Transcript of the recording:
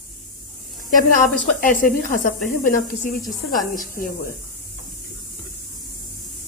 या फिर आप इसको ऐसे भी खा सकते हैं बिना किसी भी चीज़ से गार्निश किए हुए।